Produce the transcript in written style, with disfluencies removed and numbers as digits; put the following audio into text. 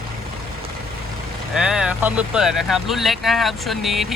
ข้อมือเปิดนะครับ รุ่นเล็กนะครับชุดนี้ที่